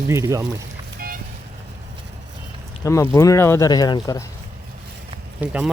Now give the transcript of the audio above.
ભીડ ગામની. આમાં ભૂંડડા વધારે હેરાન કરે, કેમ કે આમાં.